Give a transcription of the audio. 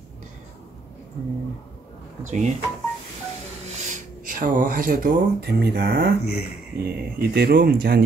나중에 샤워하셔도 됩니다. 예. 예, 이대로 이제 한